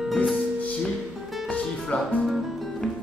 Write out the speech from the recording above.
This C, C flat.